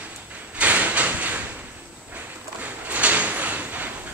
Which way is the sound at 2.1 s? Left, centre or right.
Right.